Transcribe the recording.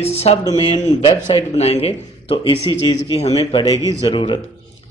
सब domain website बनाएंगे तो इसी चीज़ की हमें पड़ेगी ज़रूरत।